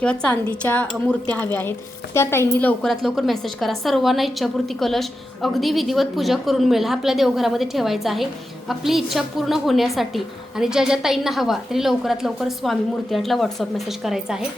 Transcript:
किंवा चांदीच्या मूर्त्या हव्या आहेत, त्या ताईंनी लवकरात लवकर मेसेज करा. सर्वांना इच्छापूर्ती कलश अगदी विधिवत पूजा करून मिळेल. हा आपल्या देवघरामध्ये ठेवायचा आहे आपली इच्छा पूर्ण होण्यासाठी. आणि ज्या ज्या ताईंना हवा तरी लवकरात लवकर स्वामी मूर्ती आर्टला व्हॉट्सअप मेसेज करायचा आहे.